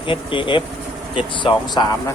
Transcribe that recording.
HJF 723 นะ